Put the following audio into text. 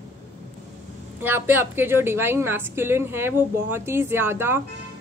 यहाँ पे आपके जो डिवाइन मैस्कुलिन है वो बहुत ही ज़्यादा।